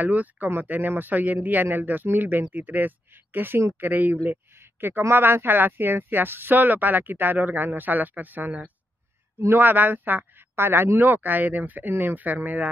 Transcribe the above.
Salud como tenemos hoy en día en el 2023, que es increíble, que cómo avanza la ciencia solo para quitar órganos a las personas. No avanza para no caer en enfermedad.